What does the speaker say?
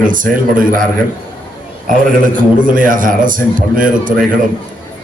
செயல்படுகிறார்கள். அவர்களுக்கு உறுதுணையாக அரசின் பல்வேறு துறைகளும்.